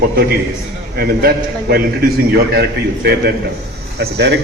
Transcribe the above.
For 30 days. And in that, while introducing your character, you said that as a director,